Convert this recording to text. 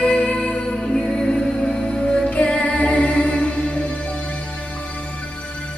You again.